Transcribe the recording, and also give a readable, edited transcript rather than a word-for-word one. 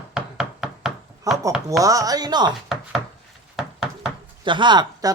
เฮาก็กั๋วไอ้เนาะ จะฮากจะ